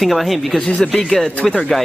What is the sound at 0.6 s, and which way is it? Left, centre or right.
Speech, left.